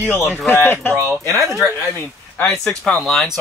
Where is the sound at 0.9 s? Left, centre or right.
Right.